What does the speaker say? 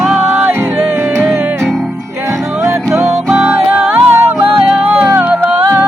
রে, কেন এত মায়া মায়া?